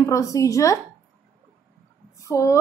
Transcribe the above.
Procedure 4.